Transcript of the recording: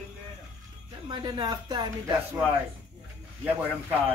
That man don't have time. That's why. Yeah, but them call.